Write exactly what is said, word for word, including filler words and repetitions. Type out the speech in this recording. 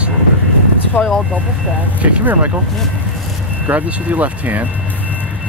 A little bit. It's probably all double stacked. Okay, come here, Michael. Yep. Grab this with your left hand.